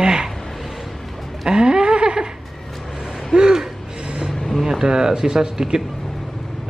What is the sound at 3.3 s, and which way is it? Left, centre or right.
Gasp, right.